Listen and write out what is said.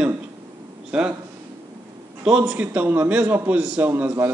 Certo? Todos que estão na mesma posição nas várias